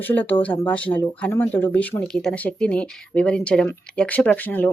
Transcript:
ఋషులతో సంభాషణలు, హనుమంతుడు భీష్మునికి తన శక్తిని వివరించడం, యక్ష ప్రశ్నలు.